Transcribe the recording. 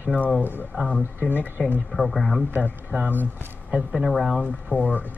Student exchange program that has been around for